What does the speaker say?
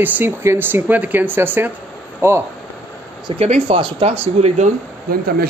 550, 560. Ó, isso aqui é bem fácil, tá? Segura aí, Dani. Dani tá me